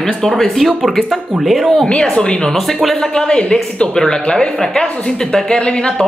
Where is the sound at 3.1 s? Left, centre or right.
Centre.